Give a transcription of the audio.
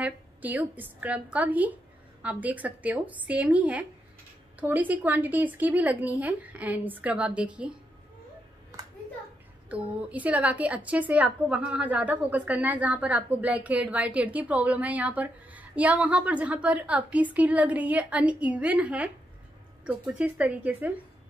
है tube scrub का भी आप देख सकते हो, सेम ही है, थोड़ी सी क्वांटिटी इसकी भी लगनी है। एंड स्क्रब आप देखिए, तो इसे लगा के अच्छे से आपको वहाँ वहाँ ज़्यादा फोकस करना है जहाँ पर आपको black head white head की प्रॉब्लम है, यहाँ पर या वहाँ पर जहाँ पर आपकी स्किन लग रही है अनइवन है। तो कुछ इस तरीके से।